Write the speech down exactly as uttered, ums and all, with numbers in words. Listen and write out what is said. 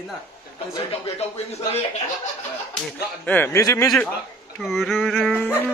Eh, music, music.